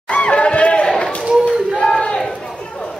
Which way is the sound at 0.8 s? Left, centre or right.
Centre.